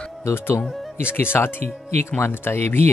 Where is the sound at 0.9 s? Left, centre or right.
Left.